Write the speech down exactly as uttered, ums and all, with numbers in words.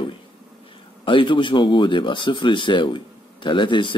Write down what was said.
I اتنين مش موجود، يبقى صفر يساوي تلاتة يساوي.